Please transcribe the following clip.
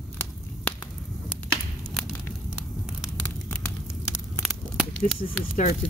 If this is the start to